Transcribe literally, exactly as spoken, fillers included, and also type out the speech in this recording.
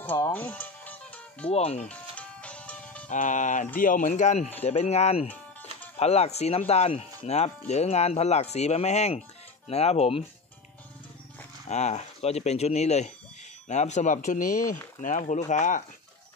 ของ บ่วง อ่าเดียวเหมือนกันแต่เป็นงาน พันหลักสีน้ำตาลนะครับหรืองานพันหลักสีใบไม้แห้งนะครับผม อ่าก็จะเป็นชุดนี้เลย นะครับสำหรับชุดนี้นะครับคุณลูกค้า